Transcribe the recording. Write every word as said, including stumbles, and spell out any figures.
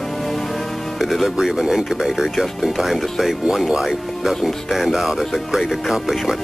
The delivery of an incubator just in time to save one life doesn't stand out as a great accomplishment.